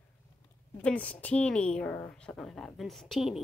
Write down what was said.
Vincentini or something like that. Vincentini.